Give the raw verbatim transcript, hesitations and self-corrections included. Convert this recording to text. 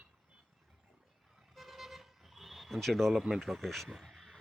మంచి development location.